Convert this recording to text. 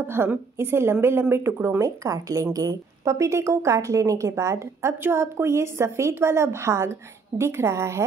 अब हम इसे लंबे लंबे टुकड़ों में काट लेंगे। पपीते को काट लेने के बाद अब जो आपको ये सफ़ेद वाला भाग दिख रहा है,